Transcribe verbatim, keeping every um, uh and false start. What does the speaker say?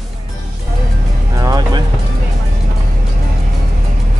Ja, ik ben.